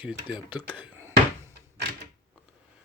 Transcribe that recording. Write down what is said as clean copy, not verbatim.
Kilitli yaptık.